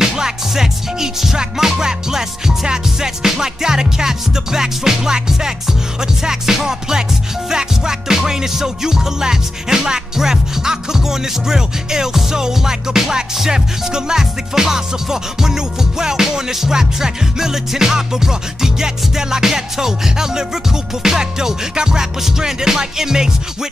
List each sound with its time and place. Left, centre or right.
0.0 s music: centre